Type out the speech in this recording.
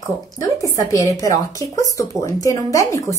Ecco, dovete sapere però che questo ponte non venne costruito